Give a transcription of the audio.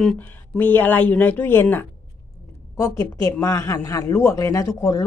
มีอะไรอยู่ในตู้เย็นอ่ะ ก็เก็บมาหั่นลวกเลยนะทุกคน